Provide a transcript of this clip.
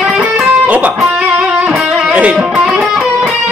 Opa! Ei.